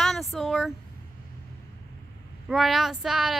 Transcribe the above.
Dinosaur right outside.